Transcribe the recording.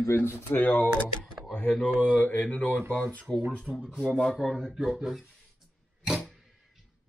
Vende sig til at have noget andet noget end bare et skolestudie. Det kunne være meget godt at have gjort det.